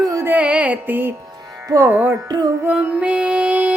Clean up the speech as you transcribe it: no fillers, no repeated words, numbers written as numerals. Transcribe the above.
தொழுதேத்தி போற்றுவோமே.